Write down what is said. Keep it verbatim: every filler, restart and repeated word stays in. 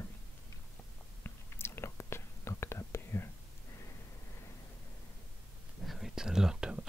Locked, locked up here. So it's a lot of